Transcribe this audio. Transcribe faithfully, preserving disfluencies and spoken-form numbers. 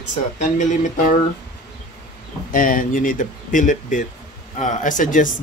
It's a ten millimeter, and you need a Phillips bit. Uh, I suggest.